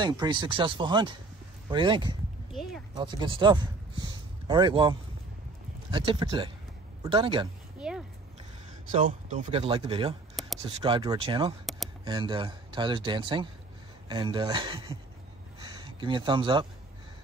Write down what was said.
Pretty successful hunt. What do you think? Yeah. Lots of good stuff. All right, well, that's it for today. We're done again. Yeah. So don't forget to like the video, subscribe to our channel, and Tyler's dancing, and give me a thumbs up.